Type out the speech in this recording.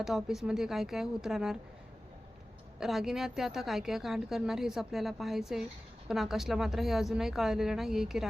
आता ऑफिसमध्ये काय काय होत राहणार, रागिणी आत्या आता काय काय कांड करणार हेच आपल्याला पाहायचं आहे. पण आकाशला मात्र हे अजूनही कळलेलं नाही आहे की.